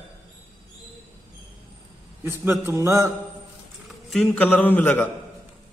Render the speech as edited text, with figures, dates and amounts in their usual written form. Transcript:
इसमें तुमना 3 कलर में मिलेगा।